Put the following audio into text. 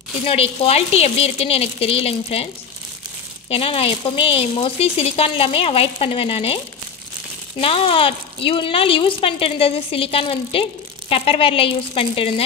இதனுடைய குவாலிட்டி எப்படி இருக்குன்னு எனக்கு தெரியலைங்க ஃப்ரெண்ட்ஸ். ஏன்னா நான் எப்போவுமே மோஸ்ட்லி சிலிக்கான் எல்லாமே அவாய்ட் பண்ணுவேன். நான் இவ்வளோ நாள் யூஸ் பண்ணிட்டு இருந்தது சிலிக்கான் வந்துட்டு டப்பர்வேரில் யூஸ் பண்ணிட்டு இருந்தேன்.